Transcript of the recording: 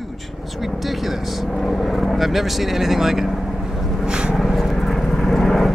Huge. It's ridiculous. I've never seen anything like it.